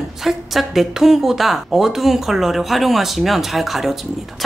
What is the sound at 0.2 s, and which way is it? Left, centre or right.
Speech, centre.